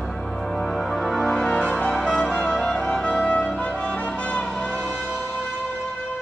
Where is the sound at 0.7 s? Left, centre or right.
Centre.